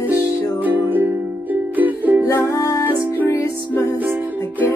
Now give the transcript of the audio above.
Special. Last Christmas I gave.